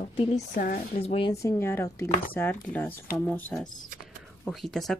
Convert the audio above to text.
Les voy a enseñar a utilizar las famosas hojitas a